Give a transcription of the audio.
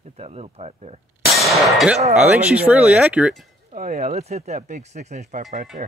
Hit that little pipe there. Yeah, I think she's fairly accurate. Oh yeah, let's hit that big 6-inch pipe right there.